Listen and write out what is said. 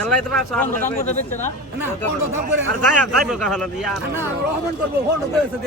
না, 15 দাম করে। আর যাই যাইবো কাহলা। না, রহমান করবো 15।